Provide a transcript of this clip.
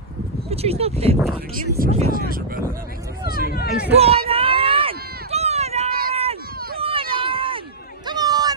But she's not playing the games. Go on, Aaron! Go on, Aaron! Go on, Aaron! Come on,